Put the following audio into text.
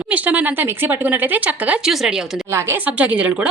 మిశ్రమాన్ని అంతా మిక్సీ పట్టుకున్నట్లయితే చక్కగా జ్యూస్ రెడీ అవుతుంది. అలాగే సబ్జా గింజలను కూడా.